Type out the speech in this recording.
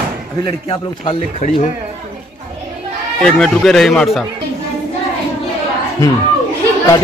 अभी लड़कियां आप लोग थाल ले खड़ी हो। एक मिनट रुके रहे मास्टर साहब।